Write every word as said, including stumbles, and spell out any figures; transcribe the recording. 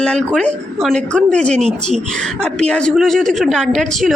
লাল করে অনেকক্ষণ ভেজে নিচ্ছি। আর পেঁয়াজগুলো যেহেতু একটু ডাঁট ডাঁট ছিল।